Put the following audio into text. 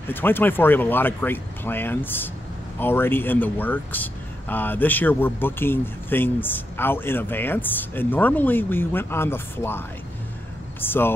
In 2024, we have a lot of great plans already in the works. This year, we're booking things out in advance, and normally we went on the fly. So